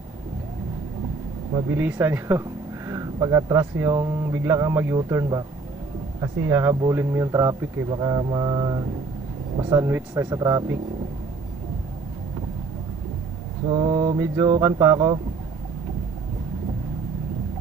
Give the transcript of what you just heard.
Mabilisan yung pag-atras, yung bigla kang mag U-turn ba. Kasi hahabulin mo yung traffic eh, baka ma-sandwich tayo sa traffic. So medyo kan pa ako.